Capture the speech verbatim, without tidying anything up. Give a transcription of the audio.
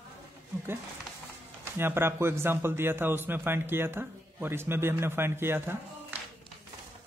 Okay, यहाँ पर आपको एग्जांपल दिया था, उसमें फाइंड किया था और इसमें भी हमने फाइंड किया था।